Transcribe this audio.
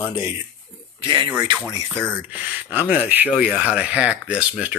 Monday, January 23rd. I'm going to show you how to hack this Mr.